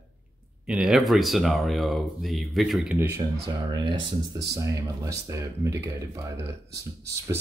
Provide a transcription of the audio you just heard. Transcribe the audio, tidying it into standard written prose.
In every scenario, the victory conditions are in essence the same unless they're mitigated by the specific.